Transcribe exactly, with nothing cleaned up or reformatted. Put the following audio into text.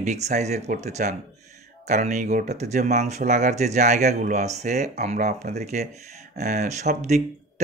Big সাইজের করতে চান, কারণ এই গরুটাতে যে মাংস লাগার যে জায়গাগুলো আছে আমরা আপনাদেরকে সব দিক।